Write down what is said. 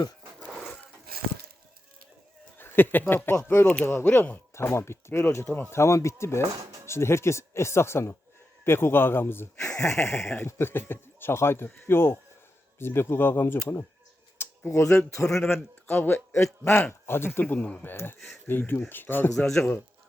Bak bak böyle olacak ha, görüyor musun? Tamam bitti. Böyle olacak tamam. Tamam bitti be. Şimdi herkes esnaf sanır. Beko ağamızı. Şakaydı. Yok. Bizim Beko ağamız yok hanım. Bu göze torununu ben kavga etmem. Acıttın burnumu be. Ne diyorsun ki? Daha kızaracak o.